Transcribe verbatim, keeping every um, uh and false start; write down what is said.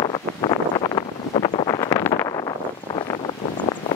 (no speech)